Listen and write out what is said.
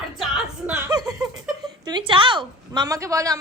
চাস না। তুমি চাও? মামাকে বলো।